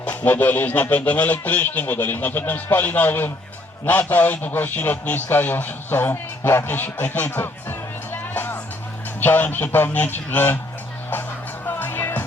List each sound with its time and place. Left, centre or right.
0.1 s speech: left
11.1 s music: left